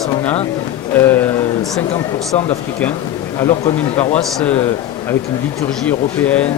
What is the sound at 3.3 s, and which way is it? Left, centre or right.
Speech, centre.